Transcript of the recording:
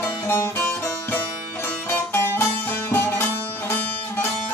(no speech)